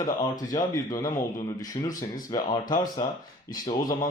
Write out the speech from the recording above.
Da artacağı bir dönem olduğunu düşünürseniz ve artarsa işte o zaman.